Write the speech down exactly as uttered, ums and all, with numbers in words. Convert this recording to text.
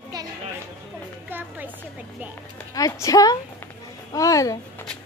कल का पैसे बदले। अच्छा, और?